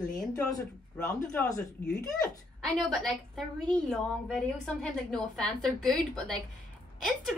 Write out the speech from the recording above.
Elaine does it, Rhonda does it, you do it. I know, but like they're really long videos. Sometimes, like, no offense, they're good, but like Instagram.